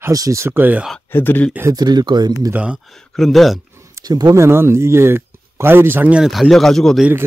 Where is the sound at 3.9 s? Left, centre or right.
Right.